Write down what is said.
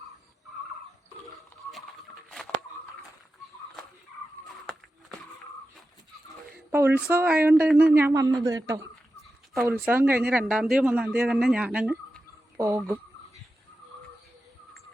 അപ്പോൾ ഉത്സവം ആയതുകൊണ്ട് തന്നെ ഞാൻ വന്നത് കേട്ടോ. അപ്പോൾ ഉത്സവം കഴിഞ്ഞ് 2-ാം തീയതി 3-ാം തീയതി തന്നെ ഞാനങ്ങ് പോകും.